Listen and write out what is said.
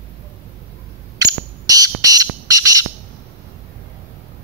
(no speech)